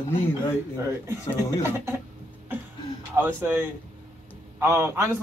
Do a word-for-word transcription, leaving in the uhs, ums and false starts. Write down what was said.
Mean, right? And Right. So, you know. I would say, um, honestly.